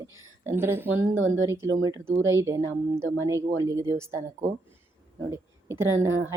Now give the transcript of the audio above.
ಅಂದರೆ 1-1.5 ಕಿಲೋಮೀಟ್ರ್ ದೂರ ಇದೆ ನಮ್ಮದು ಮನೆಗೂ ಅಲ್ಲಿಗೂ ದೇವಸ್ಥಾನಕ್ಕೂ. ನೋಡಿ, ಈ ಥರ.